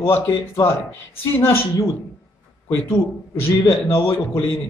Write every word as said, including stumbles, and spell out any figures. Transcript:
Ovakve stvari. Svi naši ljudi koji tu žive na ovoj okolini.